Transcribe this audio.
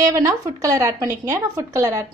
தேவைன்னா food colour add பண்ணிக்கங்க. நான் food colour add